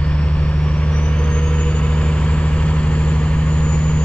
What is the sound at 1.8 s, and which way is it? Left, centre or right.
Vehicle, left.